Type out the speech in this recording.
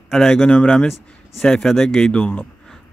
Əlaqə nömrəmiz səhifədə qeyd olunub.